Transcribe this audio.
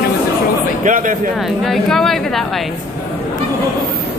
With the trophy. Get out there, No, go over that way.